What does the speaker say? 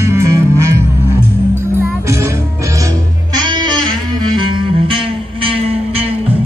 (no speech)